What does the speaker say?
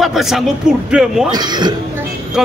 Apesa yango pour 2 mois.